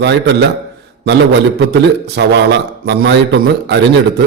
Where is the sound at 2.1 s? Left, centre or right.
Right.